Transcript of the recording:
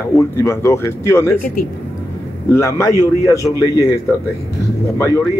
Últimas dos gestiones. ¿De qué tipo? La mayoría son leyes estratégicas. La mayoría.